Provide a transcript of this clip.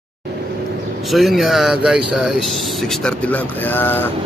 So yun nga guys, is 6:30 lang kaya.